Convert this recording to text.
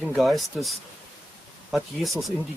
Geistes hat Jesus in die